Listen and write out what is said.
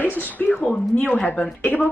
Deze spiegel nieuw hebben. Ik heb ook